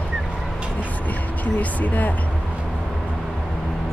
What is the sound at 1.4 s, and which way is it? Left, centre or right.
Speech, left.